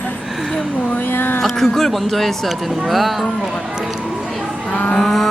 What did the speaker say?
이게 뭐야? 아, 그걸 먼저 했어야 되는 거야? 그런 거 같아. 아.